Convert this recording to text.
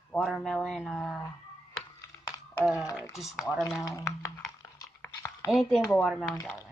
Watermelon, just watermelon. Anything but watermelon Jolly.